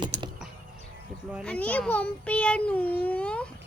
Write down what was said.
ไปเรียบร้อยแล้ว อันนี้ จ้า ผมเปียหนู